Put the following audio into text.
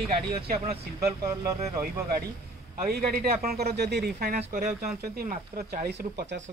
ଗାଡ଼ି ଅଛି, ଆପଣ ସିଲଭର କଲରରେ ରହିବ ଗାଡ଼ି। ଆଉ ଏଇ ଗାଡ଼ିଟା ଆପଣଙ୍କର ଯଦି ରିଫାଇନାନ୍ସ କରିବାକୁ ଚାହୁଁଛନ୍ତି, ମାତ୍ର 40ରୁ 50।